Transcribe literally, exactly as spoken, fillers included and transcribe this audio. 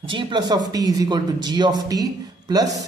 G plus of t is equal to g of t plus.